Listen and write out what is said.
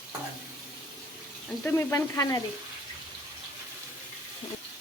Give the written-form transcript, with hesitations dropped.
आणि तुम्ही पण खाणार आहे.